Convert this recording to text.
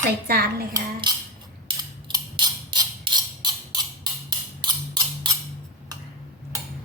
ใส่จานเลยค่ะ